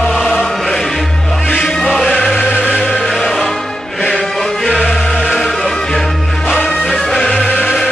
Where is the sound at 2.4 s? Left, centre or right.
Left.